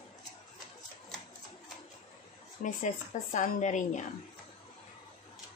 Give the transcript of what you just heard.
Message pesan darinya.